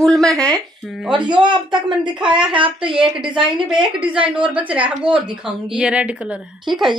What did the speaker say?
में है। और यो अब तक मैंने दिखाया है आप तो ये एक डिजाइन है, एक डिजाइन और बच रहा है, वो और दिखाऊंगी। ये रेड कलर है। ठीक है।